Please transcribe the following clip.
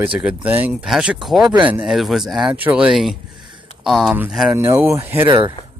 It's a good thing. Patrick Corbin was actually had a no-hitter.